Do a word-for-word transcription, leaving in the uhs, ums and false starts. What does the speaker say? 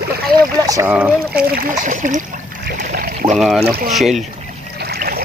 Nakairog na siya Ah. sini, nakairog na siya sini. Mga ano, shell.